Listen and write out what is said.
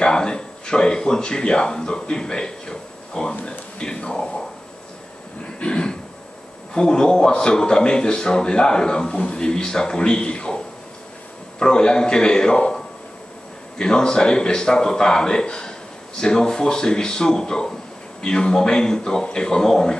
Cioè conciliando il vecchio con il nuovo. Fu un uomo assolutamente straordinario da un punto di vista politico, però è anche vero che non sarebbe stato tale se non fosse vissuto in un momento economico.